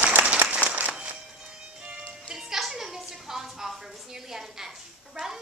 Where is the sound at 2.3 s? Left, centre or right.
Centre.